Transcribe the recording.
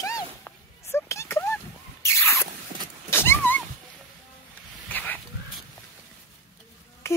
It's okay, come on. Come on. Come on.